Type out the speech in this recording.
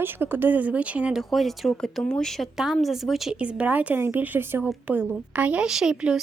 Точки, куди зазвичай не доходять руки, тому що там зазвичай і збирається найбільше всього пилу. А я ще й плюс.